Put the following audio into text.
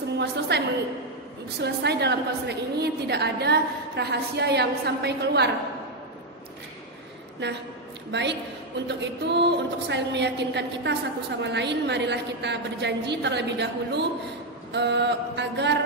Semua selesai dalam konseling ini, tidak ada rahasia yang sampai keluar. Nah, baik, untuk itu, untuk saling meyakinkan kita satu sama lain, marilah kita berjanji terlebih dahulu agar